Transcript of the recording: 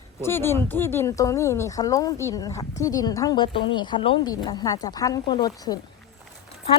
ที่ดินตรงนี้นี่คันลงดินค่ะที่ดินทั้งเบิดตรงนี้คันลงดินน่ะน่าจะ1,000กว่ารถขึ้น